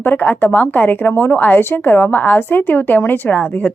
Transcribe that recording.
આ તમામ કાર્યક્રમોનું આયોજન કરવામાં આવશે તેવું તેમણે જણાવ્યું હતું.